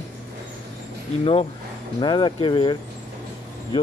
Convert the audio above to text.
Y no, nada que ver. Yo